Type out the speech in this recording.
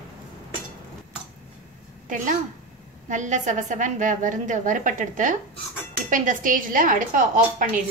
இதெல்லாம் நல்லா செவ செவன் வறுபட்டெடுத்து இப்போ இந்த ஸ்டேஜில் அடுப்பை ஆஃப் பண்ணிடலாம்.